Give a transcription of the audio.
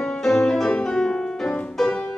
(no speech)